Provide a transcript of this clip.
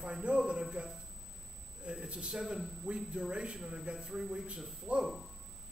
I know that I've got, it's a 7-week duration and I've got 3 weeks of float,